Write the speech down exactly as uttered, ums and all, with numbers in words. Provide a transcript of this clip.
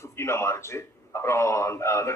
ஃபிஃப்டீனா மாறுச்சு. அப்புறம்.